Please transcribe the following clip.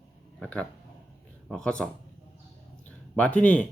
นะครับ ออกข้อสอบ บาดที่นี่